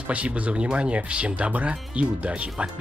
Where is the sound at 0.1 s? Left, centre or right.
Right.